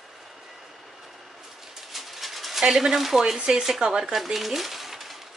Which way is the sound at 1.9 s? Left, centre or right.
Centre.